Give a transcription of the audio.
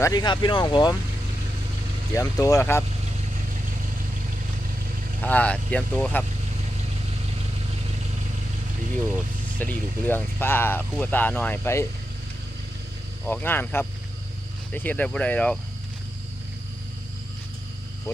วัสดีครับพี่น้องผม เตรียมตัวแล้วครับ เตรียมตัวครับ รีวิวสลีลูกเรื่องผ้าคู่ตาหน่อยไป ออกงานครับ ได้เฮ็ดได้บ่ได้ดอก